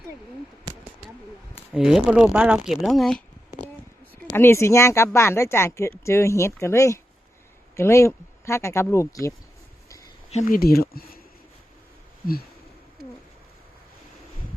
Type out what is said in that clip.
เออปลาโลบ้านเราเก็บแล้วไง อันนี้สีย่างกลับบ้านด้วยจ้ะเจอเห็ดก็เลยพากันกับลูกเก็บ ให้ดีๆลูก